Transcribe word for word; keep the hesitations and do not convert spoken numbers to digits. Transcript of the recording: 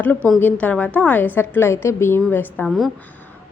పొంగిన తర్వాత ఆ ఎసట్లో అయితే బియ్యం వేస్తాము.